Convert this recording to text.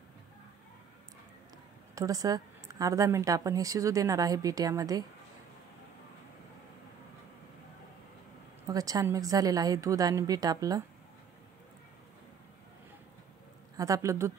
थोडंसं अर्धा मिनटं आपण हे शिजू देणार आहे बीट यामध्ये. बघा छान मिक्स झालेलं आहे दूध आणि बीट आपलं. आता आपलं दूध